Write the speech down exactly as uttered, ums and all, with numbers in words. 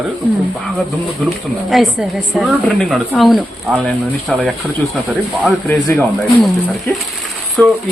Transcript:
ఇప్పుడు బాగా దుమ్ము దులుపుతుంది. Yes sir, yes sir. Full trending నడుస్తుంది. అవును. ఆన్లైన్, ఇన్స్టాలో ఎక్కడ చూసినా సరే బాగా క్రేజీగా ఉంది ఐటమ్ వచ్చేసరికి. సో.